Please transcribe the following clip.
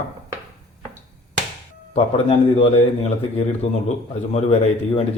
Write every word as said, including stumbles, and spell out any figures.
പപ്പടം ഞാനിത് ഇതുപോലെ നീളത്തിൽ കീറി എടുത്തുന്നുള്ളൂ. അത് ചുമ്മാ ഒരു വെറൈറ്റിക്ക് വേണ്ടി.